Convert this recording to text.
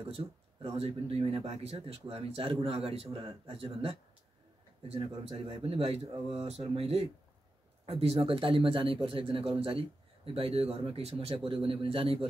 छु र अझै पनि 2 महिना बाँकी छ, त्यसको हामी 4 गुणा अगाडि छौँ राज्यभन्दा। एकजना कर्मचारी भए पनि अब सर मैले बिचमा कहिले तालिममा जानै पर्छ, एकजना कर्मचारी बाहिर घरमा केही समस्या पऱ्यो भने पनि जानै पर्छ।